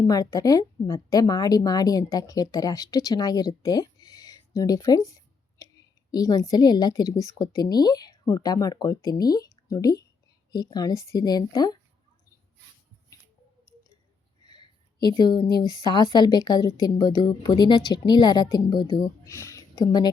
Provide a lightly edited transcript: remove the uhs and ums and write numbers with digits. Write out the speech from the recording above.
ಮಾಡ್ತಾರೆ, ಮತ್ತೆ ಮಾಡಿ ಮಾಡಿ ಅಂತ ಕೇಳ್ತಾರೆ, ಅಷ್ಟು ಚೆನ್ನಾಗಿರುತ್ತೆ. ನೋಡಿ ಫ್ರೆಂಡ್ಸ್, ಈಗ ಒಂದ್ಸಲ ಎಲ್ಲ ತಿರುಗಿಸ್ಕೊತೀನಿ, ಊಟ ಮಾಡ್ಕೊಳ್ತೀನಿ. ನೋಡಿ ಹೇಗೆ ಕಾಣಿಸ್ತಿದೆ ಅಂತ. ಇದು ನೀವು ಸಾಸಲ್ಲಿ ಬೇಕಾದರೂ ತಿನ್ಬೋದು, ಪುದೀನ ಚಟ್ನಿಲಾರ ತಿನ್ಬೋದು, ತುಂಬಾ.